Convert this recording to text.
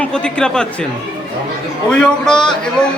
প্রতিক্রিয়া পাচ্ছেন? অভিভাবকরা এবং